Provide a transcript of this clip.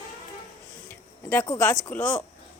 দেখো গাছগুলো।